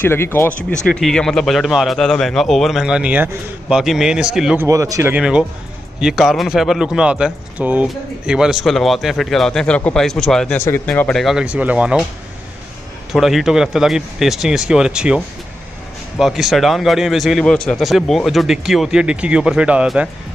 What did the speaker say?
अच्छी लगी, कॉस्ट भी इसकी ठीक है, मतलब बजट में आ रहा था, महंगा ओवर महंगा नहीं है। बाकी मेन इसकी लुक बहुत अच्छी लगी मेरे को। ये carbon fibre look में आता है, तो एक बार इसको लगवाते हैं, फिट कराते हैं, फिर आपको प्राइस पूछवा देते हैं इसका कितने का पड़ेगा अगर किसी को लगवाना हो। थोड़ा हीट होकर रखता है ताकि पेस्टिंग इसकी और अच्छी हो। बाकी सेडान गाड़ी में बेसिकली बहुत अच्छा लगता है। जो डिक्की होती है, डिक्की के ऊपर फिट आ जाता है।